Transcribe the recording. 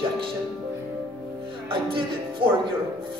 Rejection. I did it for your